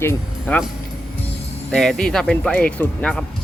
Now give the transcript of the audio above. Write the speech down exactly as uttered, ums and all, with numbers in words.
ริงๆนะครับ แต่ที่ถ้าเป็นพระเอกสุดนะครับ